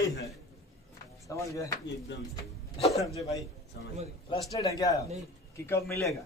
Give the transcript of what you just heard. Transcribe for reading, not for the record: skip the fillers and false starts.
है। समझ गए? एकदम सही। समझे भाई? समझ। फ्रस्ट्रेट है क्या? नहीं। कि कब मिलेगा?